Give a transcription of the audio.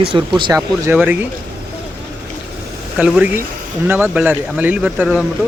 ಸುರ್ಪುರ್, ಶಾಪುರ್, ಜೇವರ್ಗಿ, ಕಲಬುರಗಿ, ಹುಮ್ನಾಬಾದ್, ಬಳ್ಳಾರಿ. ಆಮೇಲೆ ಇಲ್ಲಿ ಬರ್ತಾರೆ ಬಂದ್ಬಿಟ್ಟು.